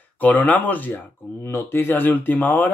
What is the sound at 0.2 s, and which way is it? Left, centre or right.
Speech, left.